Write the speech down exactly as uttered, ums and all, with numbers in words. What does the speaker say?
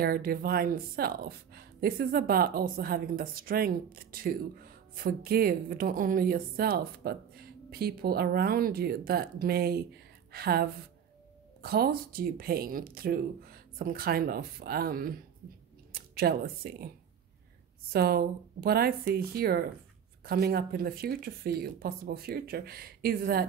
Divine self. This is about also having the strength to forgive not only yourself, but people around you that may have caused you pain through some kind of um, jealousy. So what I see here coming up in the future for you, possible future, is that